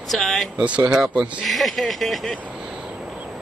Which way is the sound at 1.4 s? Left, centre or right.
Centre.